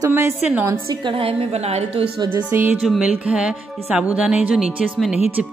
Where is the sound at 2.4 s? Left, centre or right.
Centre.